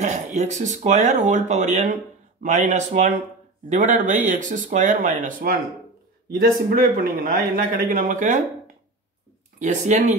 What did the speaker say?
X square whole power n minus 1 divided by x square minus 1. இதை simplify பண்ணிங்கன்னா என்ன கிடைக்கும் நமக்கு? Sn.